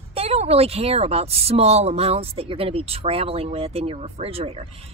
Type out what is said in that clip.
They don't really care about small amounts that you're going to be traveling with in your refrigerator.